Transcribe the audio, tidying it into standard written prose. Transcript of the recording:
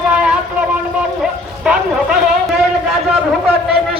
আক্রমণ বন্ধ করো। গাজা ভূখণ্ডে।